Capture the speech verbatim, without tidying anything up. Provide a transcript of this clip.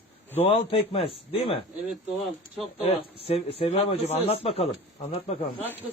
Doğal pekmez değil mi? Evet, doğal. Çok doğal. Evet, Sev Sevi ablacığım, anlat bakalım. Anlat bakalım. Katkı.